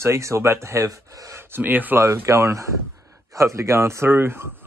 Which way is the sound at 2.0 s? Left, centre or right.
Right.